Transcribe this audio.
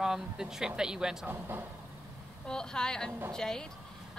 From the trip that you went on. Well, hi, I'm Jade.